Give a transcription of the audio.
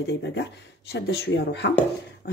دايبه كاع، شاده شوية روحها.